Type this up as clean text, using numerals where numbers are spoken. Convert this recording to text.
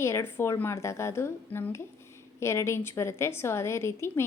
ಎರಡು ಫೋಲ್ಡ್ ಮಾಡಿದಾಗ ಅದು ನಮಗೆ 2 ಇಂಚ್ ಬರುತ್ತೆ. ಸೊ ಅದೇ ರೀತಿ.